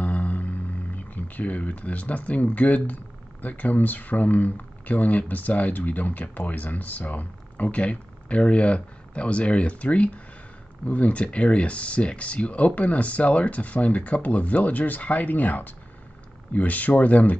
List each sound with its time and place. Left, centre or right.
0.0 s speech: left